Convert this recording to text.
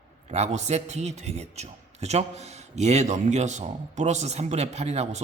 라고 세팅이 되겠죠. 그죠? 얘 넘겨서 플러스 3분의 8이라고.